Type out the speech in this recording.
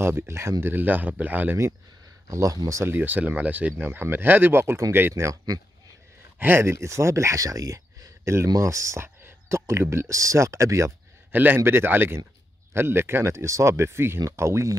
الحمد لله رب العالمين، اللهم صل وسلم على سيدنا محمد. هذه بقول لكم جايتنا، هذه الإصابة الحشرية الماصة تقلب الساق أبيض. هلا هن بديت أعالجهن، هلا كانت إصابة فيهن قوية.